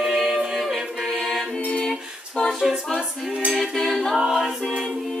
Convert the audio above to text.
Вифлеємі, спочив Спаситель на землі.